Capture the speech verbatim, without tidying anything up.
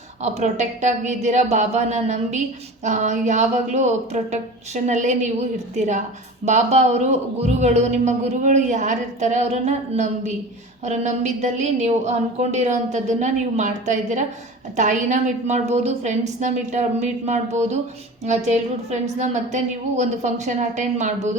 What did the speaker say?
Protect ಆಗಿದ್ದೀರಾ. ಬಾಬಾನ ನಂಬಿ ಯಾವಾಗಲೂ ಪ್ರೊಟೆಕ್ಷನಲ್ಲೇ ನೀವು ಇರ್ತೀರಾ. ಬಾಬಾ ಅವರು ಗುರುಗಳು, ನಿಮ್ಮ ಗುರುಗಳು ಯಾರಿರ್ತಾರೆ ಅವರನ್ನು ನಂಬಿ. ಅವರನ್ನು ನಂಬಿದ್ದಲ್ಲಿ ನೀವು ಅಂದ್ಕೊಂಡಿರೋ ಅಂಥದ್ದನ್ನು ನೀವು ಮಾಡ್ತಾ ಇದ್ದೀರಾ. ತಾಯಿನ ಮೀಟ್ ಮಾಡ್ಬೋದು, ಫ್ರೆಂಡ್ಸ್ನ ಮೀಟ್ ಮೀಟ್ ಮಾಡ್ಬೋದು, ಚೈಲ್ಡ್ಹುಡ್ ಫ್ರೆಂಡ್ಸ್ನ, ಮತ್ತು ನೀವು ಒಂದು ಫಂಕ್ಷನ್ ಅಟೆಂಡ್ ಮಾಡ್ಬೋದು.